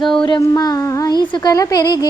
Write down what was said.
గౌరమ్మ ఇసుకల పెరిగే.